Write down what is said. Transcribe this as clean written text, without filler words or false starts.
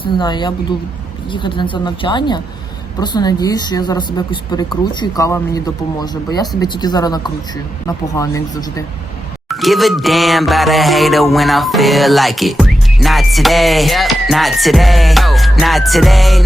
Не знаю, я буду їхати на це навчання. Просто надіюсь, що я зараз себе якось перекручу і кава мені допоможе, бо я себе тільки зараз накручую на погане, як завжди. Give a damn about a hater when I feel like it. Not today, not today, not today.